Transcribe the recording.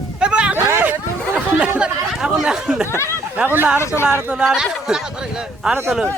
এখন না, এখন না, এখন না, আরো তোলো, আরো তোলো, আরো তোলো, আরো তোলো।